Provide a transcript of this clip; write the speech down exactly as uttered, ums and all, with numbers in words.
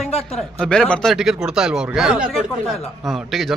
ಹೆಂಗಾಗ್ತಾರೆ? ಅದು ಬೇರೆ ಬರ್ತಾರೆ, ಟಿಕೆಟ್ ಕೊಡ್ತಾ ಇಲ್ವಾ ಅವ್ರಿಗೆ? ಟಿಕೆಟ್ ಕೊಡ್ತಾ ಇಲ್ಲ. ಹಾಂ, ಟಿಕೆಟ್.